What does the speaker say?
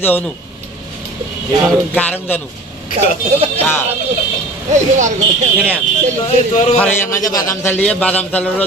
অনু। কারণ জানু। হ্যাঁ। হরাইয়ার মাঝে বাদাম তেল দিয়ে, বাদাম তেলর।